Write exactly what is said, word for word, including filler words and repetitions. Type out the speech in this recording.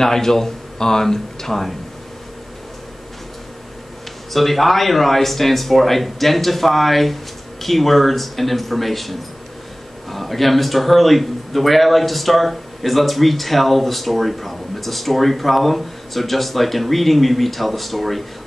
Nigel on time. So the I in R I stands for identify keywords and information. Uh, again, Mister Hurley, the way I like to start is let's retell the story problem. It's a story problem, so just like in reading, we retell the story.